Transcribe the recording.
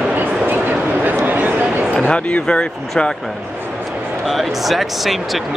And how do you vary from TrackMan? Exact same technology.